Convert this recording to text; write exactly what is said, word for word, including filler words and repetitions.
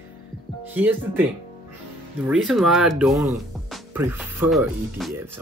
Here's the thing. The reason why I don't prefer E T Fs.